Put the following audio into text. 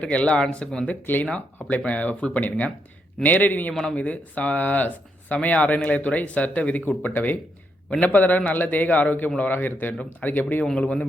எல்லா ஆன்சருக்கும் வந்து க்ளீனாக அப்ளை ஃபுல் பண்ணிடுங்க. நேரடி நியமனம் இது சமய அறநிலையத்துறை சட்ட விதிக்கு உட்பட்டவை. விண்ணப்பதாரர் நல்ல தேக ஆரோக்கியம் உள்ளவராக இருக்க வேண்டும். அதுக்கு எப்படி உங்களுக்கு வந்து